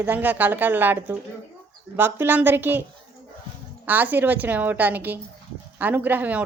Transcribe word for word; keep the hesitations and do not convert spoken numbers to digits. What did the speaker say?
విధంగా కళకళలాడుతూ భక్తులందరికీ ఆశీర్వచనం ఇవ్వటానికి, అనుగ్రహం.